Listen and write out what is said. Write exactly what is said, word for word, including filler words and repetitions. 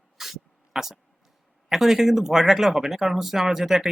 আচ্ছা, এখন এখানে কিন্তু ভয়েড রাখলে হবে না, কারণ হচ্ছে আমরা যেহেতু একটা।